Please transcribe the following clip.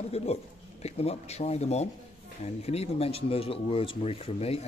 Have a good look. Pick them up, try them on, and you can even mention those little words, Marieke from me,